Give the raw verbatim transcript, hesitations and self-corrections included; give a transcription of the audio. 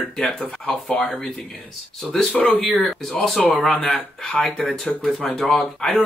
Depth of how far everything is. So this photo here is also around that hike that I took with my dog. I don't